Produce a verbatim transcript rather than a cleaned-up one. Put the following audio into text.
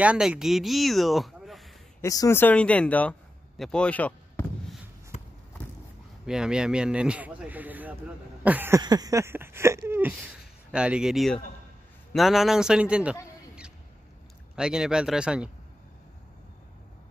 Anda el querido. Es un solo intento. Después voy yo. Bien, bien, bien, nene. Dale, querido. No, no, no, un solo intento. A ver quién le pega el travesaño.